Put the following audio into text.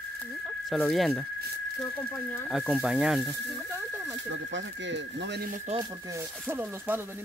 Solo viendo. Acompañando. Acompañando. Lo que pasa es que no venimos todos porque solo los palos venimos.